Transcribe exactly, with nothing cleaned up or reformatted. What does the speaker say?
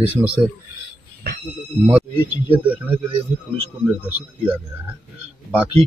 इसमें से मत ये चीज़ें देखने के लिए भी पुलिस को निर्देशित किया गया है। बाकी।